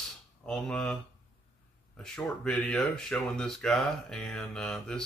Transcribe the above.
On a short video showing this guy, and this